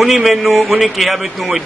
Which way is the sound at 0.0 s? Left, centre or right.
Centre.